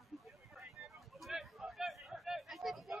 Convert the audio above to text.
I said.